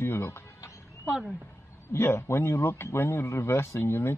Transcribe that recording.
You look. Forward. Yeah, when you look, when you're reversing, you need.